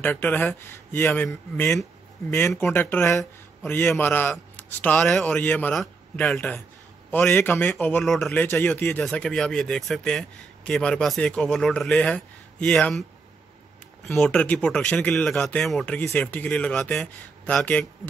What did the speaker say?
Contactor है, ये हमें मेन कॉन्टैक्टर है और ये हमारा स्टार है और ये हमारा डेल्टा है। और एक हमें ओवरलोड रिले चाहिए होती है, जैसा कि अभी आप ये देख सकते हैं कि हमारे पास एक ओवरलोड रिले है। ये हम मोटर की प्रोटेक्शन के लिए लगाते हैं, मोटर की सेफ्टी के लिए लगाते हैं, ताकि।